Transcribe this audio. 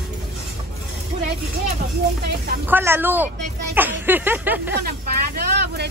ผู้ใดสิเทบักฮวงใส่ตำ คนละลูก ใส่ ใส่ ใส่ น้ำปลาเด้อ ผู้ใด